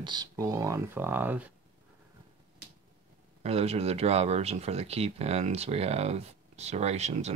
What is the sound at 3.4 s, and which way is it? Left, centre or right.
Speech, centre.